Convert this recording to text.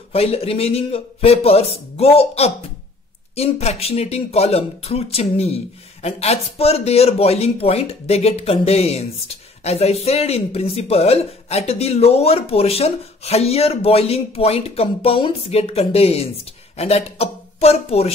While remaining vapors go up in fractionating column through chimney, and as per their boiling point they get condensed. As I said, in principle, at the lower portion higher boiling point compounds get condensed, and at upper